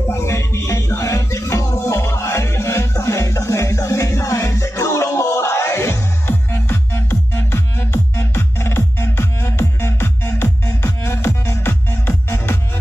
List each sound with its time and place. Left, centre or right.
0.1 s music: left